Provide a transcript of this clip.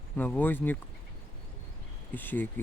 Навозник. І ще якийсь.